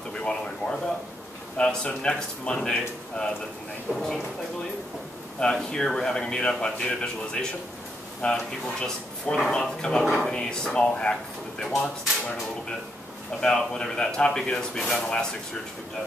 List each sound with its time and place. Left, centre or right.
0.2 s a sound: centre
1.6 s speech: centre
3.9 s speech: centre
5.4 s speech: centre
13.4 s speech: centre